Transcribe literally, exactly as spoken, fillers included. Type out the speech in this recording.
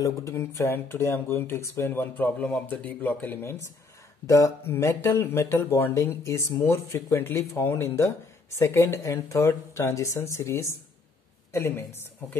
Hello, good evening friend. Today I am going to explain one problem of the D block elements. The metal-metal bonding is more frequently found in the second and third transition series elements. Okay.